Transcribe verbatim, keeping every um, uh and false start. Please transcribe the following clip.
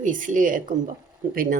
Whistle കേൾക്കുമ്പോൾ പിന്നെ.